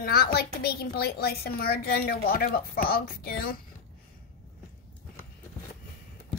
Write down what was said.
Not like to be completely submerged underwater, but frogs do.